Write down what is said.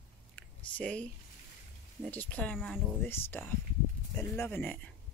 See? They're just playing around all this stuff. They're loving it.